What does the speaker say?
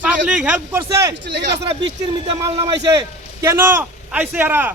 Public help করছে, এই বেচারা বৃষ্টির মধ্যে মাল নামাইছে, কেন আইছে এরা?